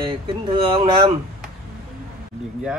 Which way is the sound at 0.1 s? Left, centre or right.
Centre.